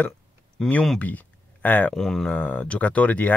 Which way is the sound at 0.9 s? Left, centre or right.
Left.